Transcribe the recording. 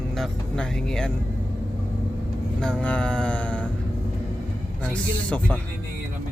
Nahingian ng sofa.